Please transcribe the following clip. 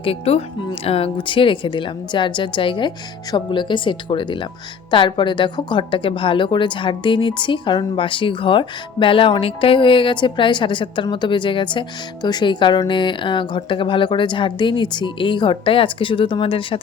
একটু গুছিয়ে রেখে দিলাম, যার যার জায়গায় সবগুলোকে সেট করে দিলাম। তারপরে দেখো ঘরটাকে ভালো করে ঝাড় দিয়ে নিচ্ছি, কারণ বাসি ঘর, বেলা অনেকটাই হয়ে গেছে, প্রায় 7:30টার মতো বেজে গেছে। তো সেই কারণে ঘরটাকে ভালো করে ঝাড় দিয়ে নিচ্ছি। এই ঘরটাই আজকে শুধু তোমাদের সাথে।